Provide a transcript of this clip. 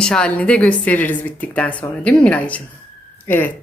Halini de gösteririz bittikten sonra, değil mi Miraycığım? Evet.